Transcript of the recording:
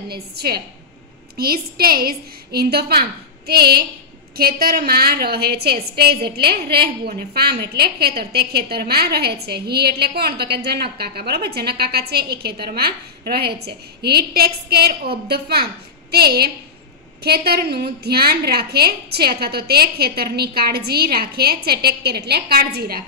છે. He stays in the farm. તે ખેતરમાં રહે છે. સ્ટેઝ એટલે રહેવું અને ફાર્મ એટલે ખેતર. તે ખેતરમાં રહે છે. હી એટલે કોણ? તો કે જનક કાકા, બરોબર? જનક કાકા છે એ ખેતરમાં રહે છે. He takes care of the farm. તે ખેતરનું ધ્યાન રાખે છે અથવા તો તે ખેતરની કાળજી રાખે છે. ટેક કેર એટલે કાળજી રાખે.